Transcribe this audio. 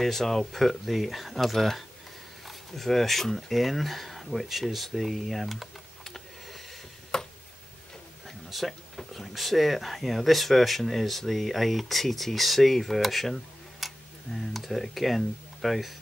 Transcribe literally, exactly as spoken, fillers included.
Is I'll put the other version in, which is the um, hang on a sec, so I can see it. Yeah, this version is the A T T C version, and uh, again both.